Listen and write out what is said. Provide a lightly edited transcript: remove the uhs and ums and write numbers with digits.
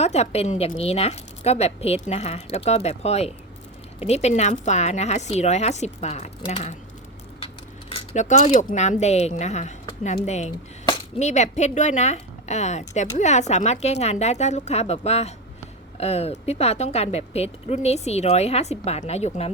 ก็จะเป็นอย่างนี้นะ ก็แบบเพชรนะคะ แล้วก็แบบห้อย อันนี้เป็นน้ำฟ้านะคะ 450 บาทนะคะ แล้วก็หยกน้ำแดงนะคะ น้ำแดง มีแบบเพชรด้วยนะแต่พี่ปาสามารถแก้งานได้ถ้าลูกค้าแบบว่าพี่ปาต้องการแบบเพชรรุ่นนี้ 450 บาทนะหยกน้ำ